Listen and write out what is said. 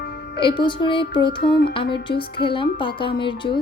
এবছরে প্রথম আমের জুস খেলাম, পাকা আমের জুস।